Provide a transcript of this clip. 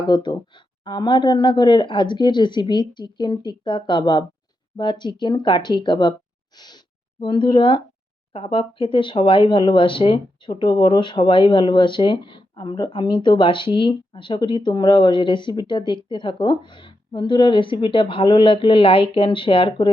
স্বাগত। আমার রান্নাঘরের আজকের রেসিপি চিকেন টিক্কা কাবাব বা চিকেন কাঠি কাবাব। বন্ধুরা, কাবাব খেতে সবাই ভালোবাসে, ছোট বড় সবাই ভালোবাসে। আমি তো বাসি, আশা করি তোমরাও রেসিপিটা দেখতে থাকো। বন্ধুরা, রেসিপিটা ভালো লাগলে like and share করে।